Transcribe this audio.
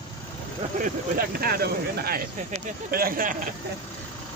พยักหน้าด้วยมึงไม่ได้ พยักหน้า